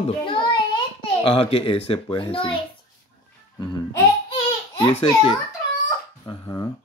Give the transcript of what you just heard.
No este. Ajá, que ese pues. No ese. ¿Y ese qué? Otro. Ajá.